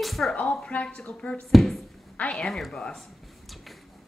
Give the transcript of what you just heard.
For all practical purposes, I am your boss.